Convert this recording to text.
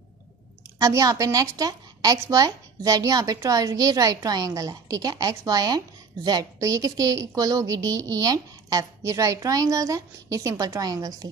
अब यहाँ पे नेक्स्ट है x Y Z, यहाँ पे ये राइट ट्रायंगल है, ठीक है, x Y and Z, तो ये किसके इक्वल होगी, D E and F. ये राइट ट्रायंगल्स हैं, ये सिंपल ट्रायंगल्स थी।